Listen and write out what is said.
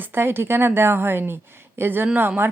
স্থায়ী ঠিকানা দেওয়া হয়নি। এজন্য আমার।